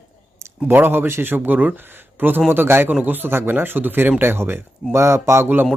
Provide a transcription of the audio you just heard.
বড় হবে সেসব গরুর প্রথমত গায়ে কোনো গোস্ত থাকবে না, শুধু ফ্রেমটাই হবে বা পাগুলা মোটা।